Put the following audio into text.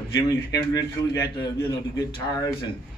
Jimi Hendrix, we got the, you know, the guitars and.